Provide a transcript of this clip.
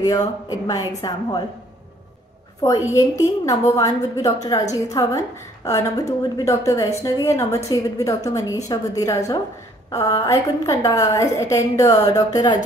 In my exam hall. For ENT, number 1 would be Dr. Rajiv Thawan, number 2 would be Dr. Vaishnavi, and number 3 would be Dr. Manisha Budhiraja. I couldn't attend Dr.